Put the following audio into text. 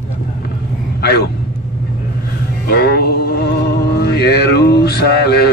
Ayo. Oh, Yerusalem.